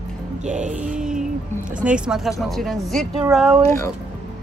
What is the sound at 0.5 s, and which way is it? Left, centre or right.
Music, right.